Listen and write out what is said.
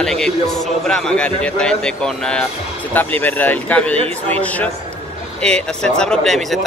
Che è qui sopra, magari direttamente con settabili per il cambio degli switch, e senza problemi.